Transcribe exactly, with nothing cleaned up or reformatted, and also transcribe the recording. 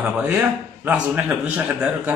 الكهربائية. لاحظوا ان إحنا بنشرح الدائرة.